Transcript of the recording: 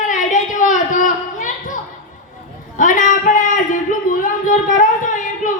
Idea કેવો હતો? અને આપણે આ જેટલું બોલવાનું જોર કરો છો એટલું.